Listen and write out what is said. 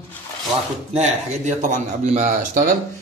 طبعا كنت ناقع الحاجات دي طبعا قبل ما اشتغل.